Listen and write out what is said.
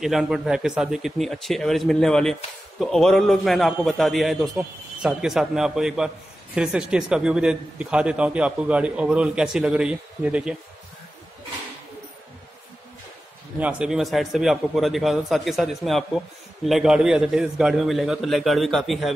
11.5 के साथ भी कितनी अच्छी एवरेज मिलने वाली है। तो ओवरऑल लुक मैंने आपको बता दिया है दोस्तों। साथ के साथ मैं आपको एक बार 360 इसका व्यू भी दिखा देता हूँ कि आपको गाड़ी ओवरऑल कैसी लग रही है। ये देखिए, यहाँ से भी मैं साइड से भी आपको पूरा दिखा दूँ। साथ के साथ इसमें आपको लेग गार्ड भी as it is इस गाड़ी में मिलेगा, तो लेग गार्ड भी काफ़ी हैवी।